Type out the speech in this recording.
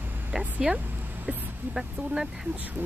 Das hier ist die Bad Sodener Tanzschule.